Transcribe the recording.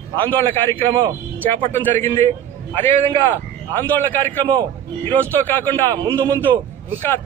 ఆందోళన కార్యక్రమం చేపట్టడం జరిగింది. అదేవిధంగా ఆందోళన కార్యక్రమం ఈ రోజుతో కాకుండా ముందు ముందు ఇంకా